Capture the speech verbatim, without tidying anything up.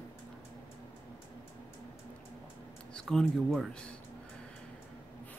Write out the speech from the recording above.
It's gonna get worse.